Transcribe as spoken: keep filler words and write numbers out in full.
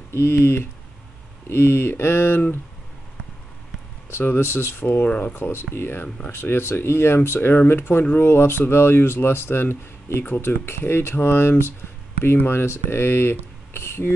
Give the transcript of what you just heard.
E, E, N. So this is for, I'll call this E M. Actually, it's an E M, so error midpoint rule, absolute values less than equal to k times b minus a.